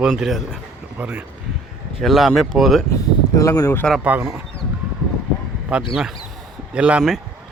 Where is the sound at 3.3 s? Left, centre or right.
Left.